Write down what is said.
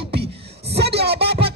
Bi sɛdeɛ ɔbaa pa.